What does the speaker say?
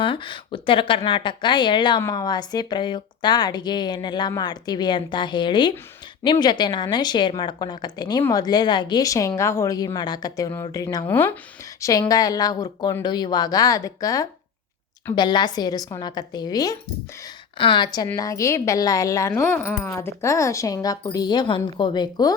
ಉತ್ತರ ಕರ್ನಾಟಕ ಎಳ್ಳು ಅಮಾವಾಸ್ಯೆ ಪ್ರಯುಕ್ತ ಅಡುಗೆ ಏನೆಲ್ಲ ಮಾಡ್ತೀವಿ ಅಂತ ಹೇಳಿ ನಿಮ್ಮ ಜೊತೆ ನಾನು ಶೇರ್ ಮಾಡ್ಕೊಳಕತ್ತೀನಿ. ಮೊದಲೇದಾಗಿ ಶೇಂಗಾ ಹೋಳ್ಗೆ ಮಾಡಾಕತ್ತೇವೆ ನೋಡ್ರಿ ನಾವು. ಶೇಂಗಾ ಎಲ್ಲ ಹುರ್ಕೊಂಡು ಇವಾಗ ಅದಕ್ಕೆ ಬೆಲ್ಲ ಸೇರಿಸ್ಕೊಳಕತ್ತೀವಿ. ಚೆನ್ನಾಗಿ ಬೆಲ್ಲ ಎಲ್ಲನೂ ಅದಕ್ಕೆ ಶೇಂಗಾ ಪುಡಿಗೆ ಹೊಂದ್ಕೋಬೇಕು.